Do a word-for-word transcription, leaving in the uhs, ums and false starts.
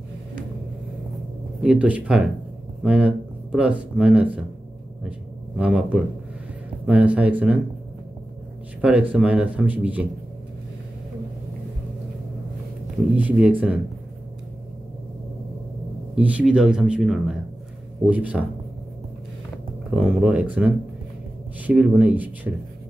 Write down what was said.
이게 또 십팔 마이너스 플러스 마이너스 다시 마마뿔 마이너스 사엑스는 십팔 엑스 마이너스 삼십이지. 그럼 이십이 엑스는 이십이 더하기 삼십이는 얼마야? 오십사. 그러므로 x는 십일분의 이십칠.